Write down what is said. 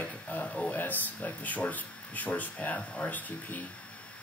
OS, like the shortest path, RSTP.